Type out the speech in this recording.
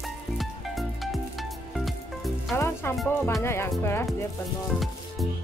Kalau campur banyak yang keras, dia penuh.